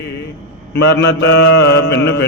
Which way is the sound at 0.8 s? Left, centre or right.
Left.